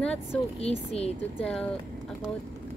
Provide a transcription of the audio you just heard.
Not so easy to tell about.